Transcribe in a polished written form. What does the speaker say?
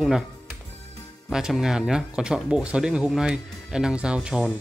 Không nào? 300 ngàn nhá. Còn chọn bộ 6 đĩa ngày hôm nay em đang giao tròn.